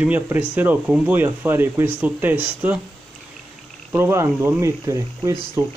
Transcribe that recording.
Mi appresterò con voi a fare questo test provando a mettere questo.